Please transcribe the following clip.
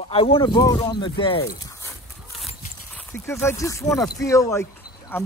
I want to vote on the day because I just want to feel like I'm